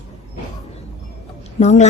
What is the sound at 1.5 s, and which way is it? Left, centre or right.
Speech, left.